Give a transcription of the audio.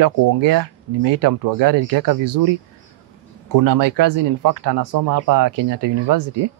Kuongea, nimeita mtu wa gari nikaweka vizuri. Kuna my cousin, in fact, anasoma hapa Kenyatta University.